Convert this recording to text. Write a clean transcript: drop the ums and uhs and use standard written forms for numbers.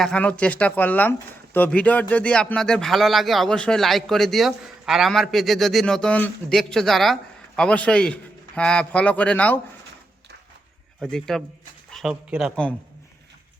দেখানোর চেষ্টা করলাম। তো ভিডিও যদি আপনাদের ভালো লাগে অবশ্যই লাইক করে দিও, আর আমার পেজে যদি নতুন দেখছো যারা অবশ্যই ফলো করে নাও। ওই দিকটা সব কীরকম।